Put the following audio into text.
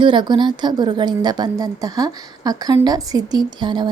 ಇದು ರಘುನಾಥ ಗುರುಗಳಿಂದ ಬಂದಂತಹ ಅಖಂಡ ಸಿದ್ಧಿ ಧ್ಯಾನವನ್ನು.